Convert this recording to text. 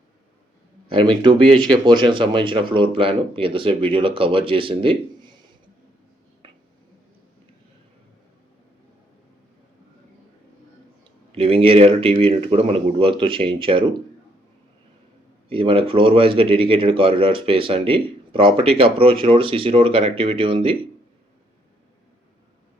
And మీకు 2 BHK portion సంబంధించిన floor plan ఎంతసేపు వీడియోలో కవర్ చేసింది. లివింగ్ ఏరియాలో టీవీ యూనిట్ కూడా మన గుడ్ వర్క్తో చేయించారు. ఇది మనకు ఫ్లోర్ వైజ్గా dedicated corridor space అండి. ప్రాపర్టీకి approach road, CC road connectivity ఉంది.